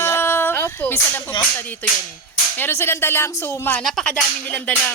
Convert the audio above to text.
Opo. Minsan lang pupunta dito yan eh. Meron silang dalang suma. Napakadami nilang dalang.